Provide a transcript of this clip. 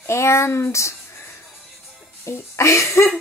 And